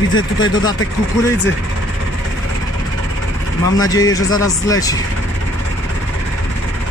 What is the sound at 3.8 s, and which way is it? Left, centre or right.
Speech, centre.